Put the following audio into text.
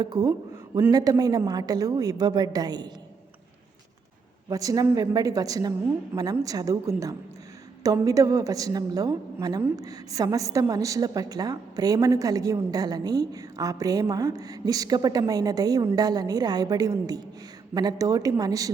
కొరకు ఉన్నతమైన మాటలు ఇవ్వబడ్డాయి. వచనం వెంబడి వచనము మనం చదువుకుందాం. 9వ వచనంలో మనం సమస్త మనుషుల పట్ల ప్రేమను కలిగి ఉండాలని, ఆ ప్రేమ నిష్కపటమైనదై ఉండాలని రాయబడి ఉంది. మన తోటి మనుషులు.